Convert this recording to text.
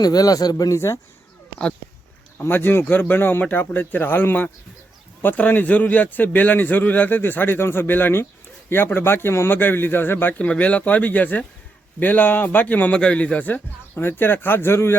વહેલાસર બની જાય. આ માજીનું ઘર બનાવવા માટે આપણે અત્યારે હાલમાં પતરાની જરૂરિયાત છે, બેલાની જરૂરિયાત હતી 350 બેલાની, એ આપણે બાકીમાં મગાવી લીધા છે. બાકીમાં બેલા તો આવી ગયા છે, બેલા બાકીમાં મગાવી લીધા છે. અને અત્યારે ખાસ જરૂરિયાત.